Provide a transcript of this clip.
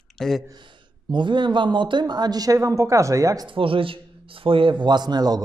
Mówiłem Wam o tym, a dzisiaj Wam pokażę, jak stworzyć swoje własne logo.